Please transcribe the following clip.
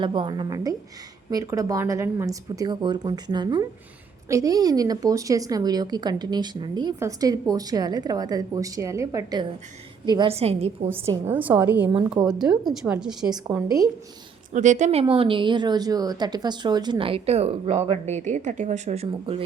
బాగున్నామండి. మీరు కూడా బాగుండాలని మనస్ఫూర్తిగా కోరుకుంటున్నాను. ఇది నిన్న పోస్ట్ చేసిన వీడియోకి కంటిన్యూషన్ అండి. ఫస్ట్ ఇది పోస్ట్ చేయాలి, తర్వాత అది పోస్ట్ చేయాలి, బట్ రివర్స్ అయింది పోస్టింగ్. సారీ, ఏమనుకోవద్దు, కొంచెం అడ్జస్ట్ చేసుకోండి. ఇదైతే మేము న్యూ ఇయర్ రోజు 31st రోజు నైట్ వ్లాగ్ అండి. ఇది 31st రోజు ముగ్గులు.